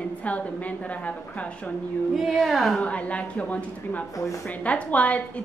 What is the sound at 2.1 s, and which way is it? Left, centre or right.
Speech, centre.